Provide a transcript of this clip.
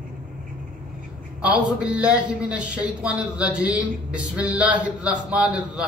आऊज़ु बिल्लाहि मिनश शैतानिर रजीम, बिस्मिल्लाहिर्रहमानिर्रहीम।